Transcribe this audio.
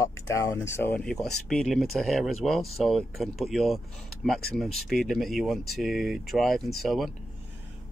Up, down, and so on. You've got a speed limiter here as well, so it can put your maximum speed limit you want to drive and so on.